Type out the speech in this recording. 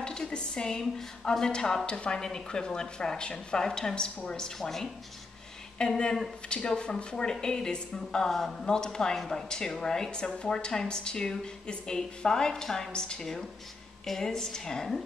To do the same on the top to find an equivalent fraction. 5 times 4 is 20. And then to go from 4 to 8 is multiplying by 2, right? So 4 times 2 is 8. 5 times 2 is 10.